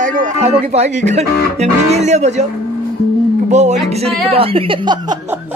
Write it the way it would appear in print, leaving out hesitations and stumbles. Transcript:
Ako gipagi ko. Yang ningil niya ba siya? Kubaw ni kisah di.